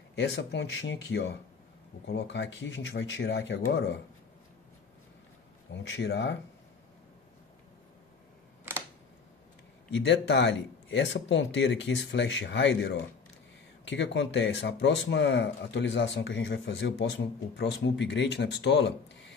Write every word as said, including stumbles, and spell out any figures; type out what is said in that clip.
Essa pontinha aqui, ó. Vou colocar aqui, a gente vai tirar aqui agora, ó. Vamos tirar. E detalhe, essa ponteira aqui, esse flash hider, ó. O que que acontece? A próxima atualização que a gente vai fazer, o próximo, o próximo upgrade na pistola,